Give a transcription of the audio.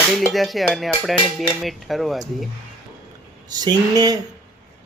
કાઢી લીધા છે અને આપણે આને 2 મિનિટ ઠરવા દઈએ. સિંગને.